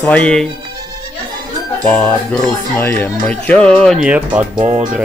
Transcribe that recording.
Своей. Под грустное мычание, под бодрое.